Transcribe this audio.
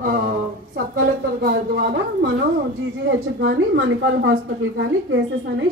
Sub collector గారి ద్వారా మనం జీజీహెచ్ కానీ మణిపాల్ హాస్పిటల్ కానీ కేసెస్ అనేవి.